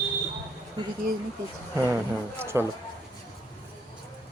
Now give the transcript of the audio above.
ছুরি দিয়ে নিতেছি। হুম হুম, চলো।